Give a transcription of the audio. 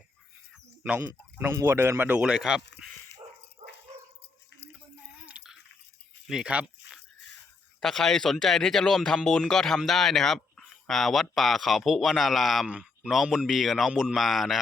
น้องน้องวัวเดินมาดูเลยครับ นี่ครับ ถ้าใครสนใจที่จะร่วมทำบุญก็ทำได้นะครับ วัดป่าเขาพุวนาราม น้องบุญบีกับน้องบุญมานะ